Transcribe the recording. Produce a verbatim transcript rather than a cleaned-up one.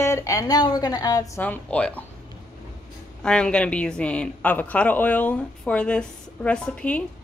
And now we're gonna add some oil. I am gonna be using avocado oil for this recipe.